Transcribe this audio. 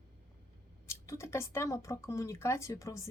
Тут якась тема про комунікацію, про